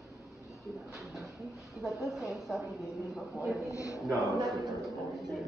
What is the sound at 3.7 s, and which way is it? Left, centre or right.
Speech, left.